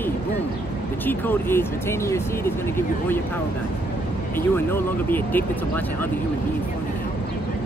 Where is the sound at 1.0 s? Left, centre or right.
Centre.